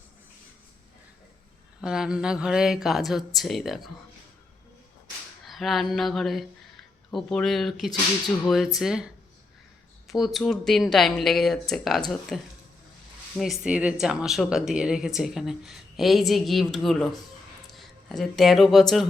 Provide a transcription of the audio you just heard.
রান্নাঘরে কাজ হচ্ছে, এই দেখো রান্নাঘরে ওপরের কিছু কিছু হয়েছে। প্রচুর দিন টাইম লেগে যাচ্ছে কাজ হতে। মিস্ত্রিদের জামা শোকা দিয়ে রেখেছে এখানে। এই যে গিফটগুলো, আচ্ছা 13 বছর।